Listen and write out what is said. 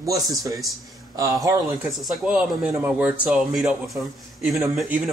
What's his face? Harland, because it's like, well, I'm a man of my word, so I'll meet up with him, even if